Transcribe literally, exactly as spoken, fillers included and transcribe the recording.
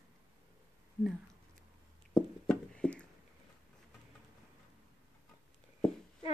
No.